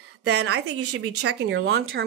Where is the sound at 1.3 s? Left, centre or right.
Right.